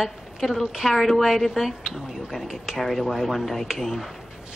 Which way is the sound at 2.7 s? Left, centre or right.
Centre.